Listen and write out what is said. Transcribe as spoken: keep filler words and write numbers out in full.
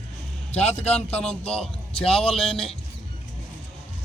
చేతకానితనంతో చేవలేని.